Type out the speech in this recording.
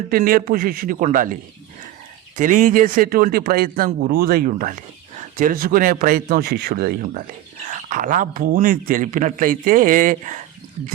నేర్పు శిష్యునికి ఉండాలి. తెలియజేసేటువంటి ప్రయత్నం గురువుదై ఉండాలి. తెలుసుకునే ప్రయత్నం శిష్యుడిదై ఉండాలి. అలా భూని తెలిపినట్లయితే.